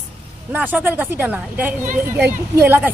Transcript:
না, সরকারি গাছ এটা না, এটা ইয়ে লাগাইছে।